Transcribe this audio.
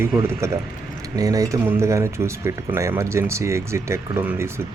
చేయకూడదు కదా. నేనైతే ముందుగానే చూసి పెట్టుకున్నా ఎమర్జెన్సీ ఎగ్జిట్ ఎక్కడుంది.